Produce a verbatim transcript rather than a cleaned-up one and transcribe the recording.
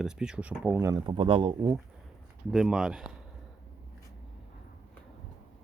Через пічку, щоб полум'я не попадало у димар.